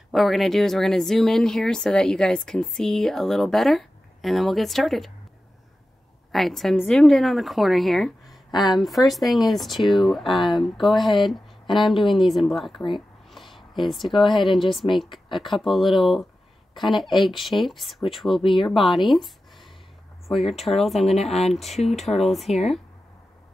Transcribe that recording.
What we're going to do is we're going to zoom in here so that you guys can see a little better, and then we'll get started. All right, so I'm zoomed in on the corner here. First thing is to go ahead, and I'm doing these in black, right? Is to go ahead and just make a couple little kind of egg shapes, which will be your bodies. For your turtles, I'm going to add two turtles here.